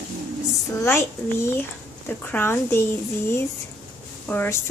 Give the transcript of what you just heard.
Slightly the crown daisies or